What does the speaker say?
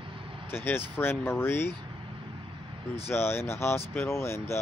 To his friend Marie, who's in the hospital, and